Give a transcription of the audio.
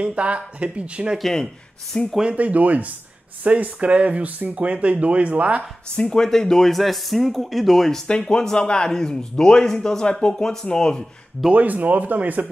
Quem está repetindo é quem? 52. Você escreve o 52 lá, 52 é 5 e 2. Tem quantos algarismos? 2, então você vai pôr quantos 9? 2, 9 também. Você